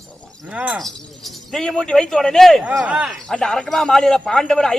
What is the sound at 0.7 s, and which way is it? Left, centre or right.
Speech, centre.